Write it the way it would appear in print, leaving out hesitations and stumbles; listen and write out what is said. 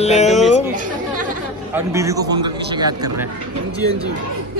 अपनी बीवी को फोन करके शिकायत कर रहे हैं। हाँ जी, हाँ जी।